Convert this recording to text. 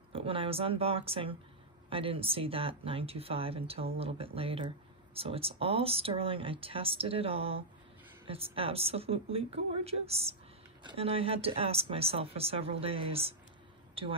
But when I was unboxing, I didn't see that 925 until a little bit later. So it's all sterling. I tested it all. It's absolutely gorgeous. And I had to ask myself for several days, do